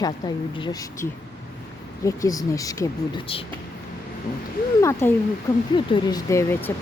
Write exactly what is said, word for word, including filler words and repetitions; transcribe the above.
Чатають же ж ті, які знижки будуть. От. Ну, вона та й в комп'ютері ж дивиться.